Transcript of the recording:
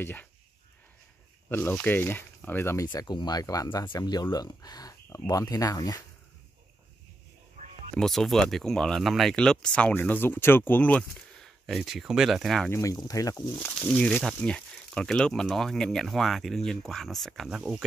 Rất là ok nhé. Và bây giờ mình sẽ cùng mời các bạn ra xem liều lượng bón thế nào nhé. Một số vườn thì cũng bảo là năm nay cái lớp sau này nó rụng trơ cuống luôn. Đấy, thì không biết là thế nào nhưng mình cũng thấy là cũng như thế thật nhỉ. Còn cái lớp mà nó nghẹn nghẹn hoa thì đương nhiên quả nó sẽ cảm giác ok.